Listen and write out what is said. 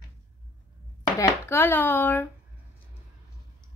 Red color.